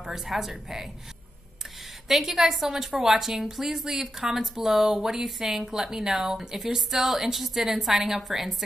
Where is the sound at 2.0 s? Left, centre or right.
Centre.